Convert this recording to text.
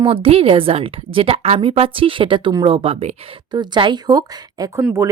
মধ্যেই রেজাল্ট যেটা আমি পাচ্ছি সেটা তোমরাও পাবে। তো যাই হোক, এখন বলে।